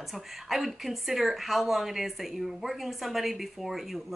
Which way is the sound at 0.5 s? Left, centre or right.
Centre.